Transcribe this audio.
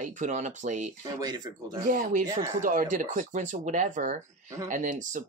Put on a plate. And waited for it to cool down. Yeah, waited for it to cool down, or did a quick rinse or whatever. And then so.